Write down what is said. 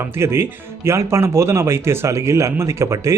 தேதி யாழ்ப்பாணம் போதனா வைத்தியசாலையில் அனுமதிக்கப்பட்டு